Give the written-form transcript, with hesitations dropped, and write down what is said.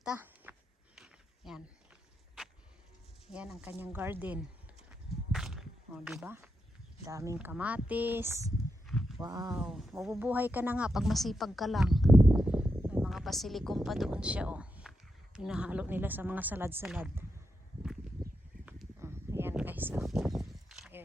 Ta. Yan. Yan ang kanyang garden. O, di ba? Daming kamatis. Wow. Mabubuhay ka na nga pag masipag ka lang. May mga basilicum pa doon siya, oh. Hinahalo nila sa mga salad-salad. Oh, ayan guys, oh. Ayun.